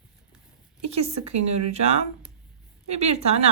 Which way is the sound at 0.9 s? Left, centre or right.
Centre.